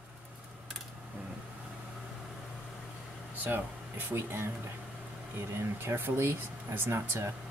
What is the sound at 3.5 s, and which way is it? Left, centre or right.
Speech, right.